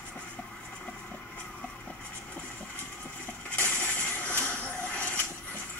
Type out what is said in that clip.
(no speech)